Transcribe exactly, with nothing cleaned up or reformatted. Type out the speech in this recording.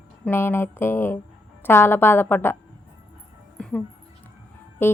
నేనైతే చాలా బాధపడ్డా. ఈ.